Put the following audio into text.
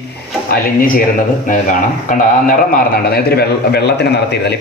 അലിഞ്ഞ് ചേരുന്നത് നിങ്ങൾക്ക് കാണാം. കണ്ടോ, ആ നിറം മാറുന്നുണ്ട്. നേരത്തെ ഒരു വെള്ളത്തിന് നിറത്തിരുന്നില്ല.